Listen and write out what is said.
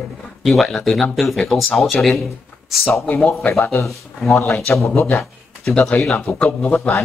Như vậy là từ 54,06 cho đến 61,34, ngon lành trong một nốt nhạc. Chúng ta thấy làm thủ công nó vất vả.